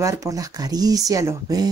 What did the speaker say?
Por las caricias, los besos.